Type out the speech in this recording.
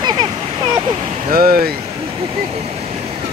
Hey.